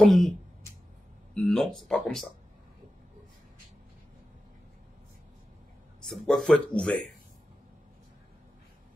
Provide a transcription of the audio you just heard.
Comme nous. Non, c'est pas comme ça. C'est pourquoi il faut être ouvert.